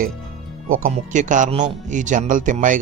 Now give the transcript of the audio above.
ఒక ముఖ్య కారణం ఈ జనరల్ తిమ్మయ్య.